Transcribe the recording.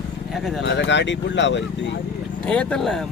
एखाद्याला. माझा गाडी कुठं लावायची तुझी? येतील ना.